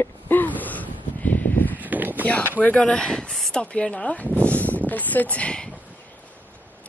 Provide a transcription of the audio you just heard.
Yeah, we're gonna stop here now and sit.